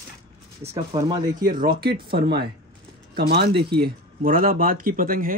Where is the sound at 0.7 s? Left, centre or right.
Centre.